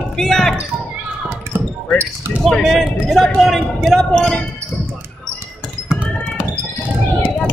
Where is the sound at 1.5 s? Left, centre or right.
Right.